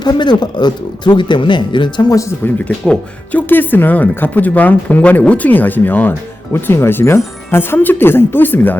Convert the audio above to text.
판매되고 들어오기 때문에 이런 참고하셔서 보시면 좋겠고, 쇼케이스는 가푸주방 본관의 5층에 가시면 한 30대 이상이 또 있습니다.